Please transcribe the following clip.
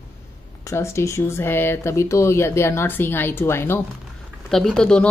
Trust issues है, तभी तो they are not seeing eye to eye, no, तभी तो दोनों।